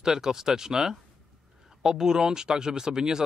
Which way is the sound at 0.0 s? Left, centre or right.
Centre.